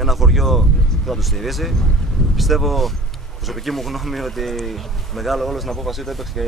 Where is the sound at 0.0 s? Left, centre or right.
Centre.